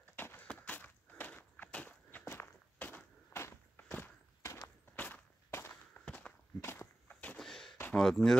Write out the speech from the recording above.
Вот,